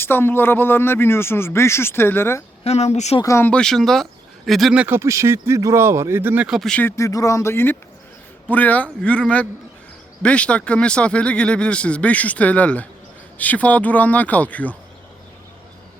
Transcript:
İstanbul arabalarına biniyorsunuz 500 TL'lere. Hemen bu sokağın başında Edirnekapı Şehitliği durağı var. Edirnekapı Şehitliği durağında inip buraya yürüme 5 dakika mesafeyle gelebilirsiniz. 500 TL'lerle. Şifa durağından kalkıyor.